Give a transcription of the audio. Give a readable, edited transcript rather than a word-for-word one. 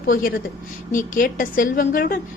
போகிறது. நீ கேட்ட செல்வங்களுடன்.